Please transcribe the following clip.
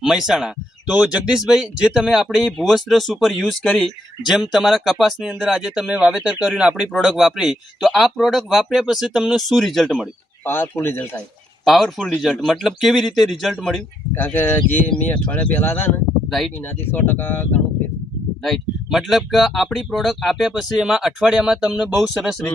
મહેસાણા. તો જગદીશભાઈ, જે તમે આપણી ભૂવસ્ત્ર સુપર યુઝ કરી, જેમ તમારા કપાસની અંદર આજે તમે વાવેતર કર્યું ને આપણી પ્રોડક્ટ વાપરી, તો આ પ્રોડક્ટ વાપર્યા પછી તમને શું રિઝલ્ટ મળ્યું? પાવરફુલ રિઝલ્ટ થાય. પાવરફુલ રિઝલ્ટ મતલબ કેવી રીતે રિઝલ્ટ મળ્યું? કારણ કે જે મેં અઠવાડિયા પહેલા હતા ને, એનાથી 100% ઘણો ફેર. રાઈટ, મતલબ કે આપણી પ્રોડક્ટ આપ્યા પછી એમાં અઠવાડિયામાં તમને બહુ સરસ.